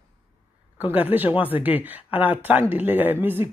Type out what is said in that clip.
Congratulations once again. And I thank the music.